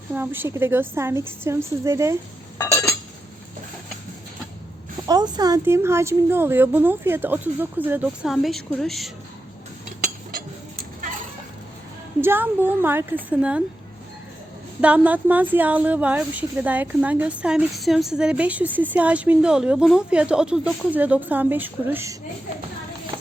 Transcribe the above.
Hemen bu şekilde göstermek istiyorum sizlere. 10 santim hacminde oluyor. Bunun fiyatı 39 lira 95 kuruş. Jumbo markasının damlatmaz yağlığı var. Bu şekilde daha yakından göstermek istiyorum sizlere. 500 cc hacminde oluyor. Bunun fiyatı 39 lira 95 kuruş.